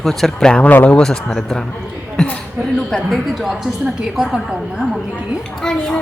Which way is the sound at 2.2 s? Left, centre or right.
Centre.